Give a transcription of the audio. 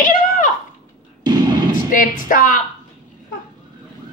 Take it off! Stop!